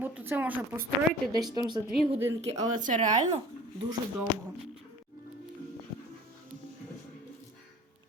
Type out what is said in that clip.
Бо це можна построїти десь там за 2 годинки, але це реально дуже довго.